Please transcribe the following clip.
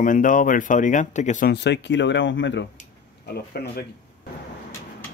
Recomendado por el fabricante, que son 6 kilogramos metro a los frenos de aquí.